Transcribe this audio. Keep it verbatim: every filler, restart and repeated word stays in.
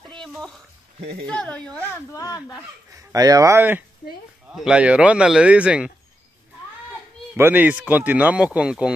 Primo, solo llorando anda. Allá va, ¿ve? ¿Sí? La Llorona le dicen. Bueno, y continuamos con, con